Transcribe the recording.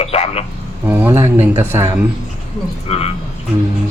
กับ3เนาะ อ๋อล่าง1กับ3 อืม อืม